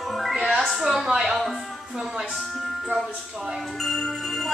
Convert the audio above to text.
Yeah, that's from my brother's file.